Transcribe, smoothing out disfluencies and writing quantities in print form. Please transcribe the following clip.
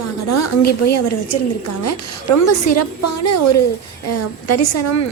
தான் அங்கே போய் அவர் வச்சுருந்துருக்காங்க. ரொம்ப சிறப்பான ஒரு தரிசனம்.